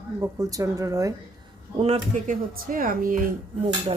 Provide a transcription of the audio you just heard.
বকুলচন্দ্র রয়, ওনার থেকে হচ্ছে আমি এই মুগ ডাল।